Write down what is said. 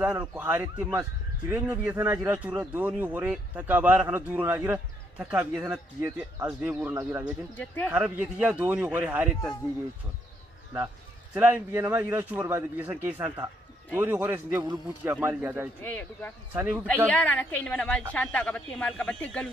Harku haaretti ammas jireenya biyya tanaa jiraachuu irra doonii horee takkaa baara kana duuranaa jira, takkaa biyya tanatti jeetee as deebi'uura naa jira jeetiin Jettee? Kara biyya tiyyaa doonii horee haaretti as deebi'e jechuudha. Laa silaa biyya namaa jiraachuu barbaade biyya san keessaan ta'a. Doonii horee sin deebi'u lubbuu tiyyaaf maal yaadaa jechuudha. Ee, dhugaa. Saniifuu bikkaan Xayyaaraan akka inni mana maal shaantaa qabattee maal qabattee galu.